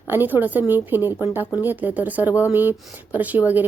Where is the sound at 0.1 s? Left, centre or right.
Right.